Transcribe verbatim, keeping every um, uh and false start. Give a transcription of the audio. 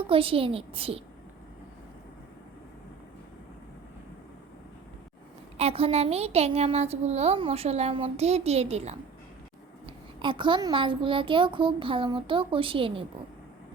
কষিয়ে নিচ্ছি। এখন আমি ট্যাংরা মাছগুলো মশলার মধ্যে দিয়ে দিলাম। এখন মাছগুলোকেও খুব ভালো মতো কষিয়ে নিব।